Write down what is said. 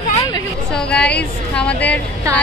So guys, আমাদের।